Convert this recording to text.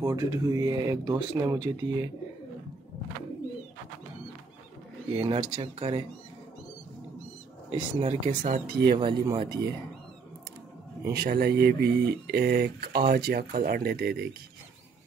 Imported हुई है, एक दोस्त ने मुझे दी है। ये नर चेक करे, इस नर के साथ ये वाली मादी है। इंशाल्लाह ये भी एक आज या कल अंडे दे देगी।